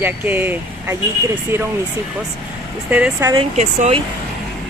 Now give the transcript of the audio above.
Ya que allí crecieron mis hijos. Ustedes saben que soy